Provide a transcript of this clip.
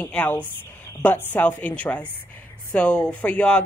Else but self-interest. So for y'all.